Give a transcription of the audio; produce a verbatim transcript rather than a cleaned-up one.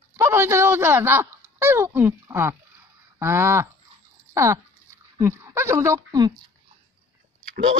Papakita na ako sa lasa. Ay, mm, ah. Ah. Ah. Mm. Ano ito? Mm.